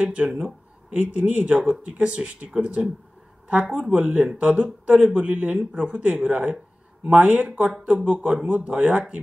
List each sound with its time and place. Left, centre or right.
0.0 s speech: centre
1.1 s speech: right